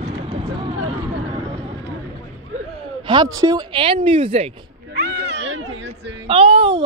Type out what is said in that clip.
Have to and music. And dancing. Oh.